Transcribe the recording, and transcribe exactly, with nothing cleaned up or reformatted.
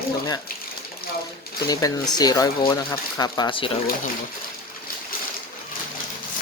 ตรงเนี้ย ตัวนี้เป็น สี่ร้อย โวลต์นะครับ คาปา สี่ร้อย โวลต์ข้างบน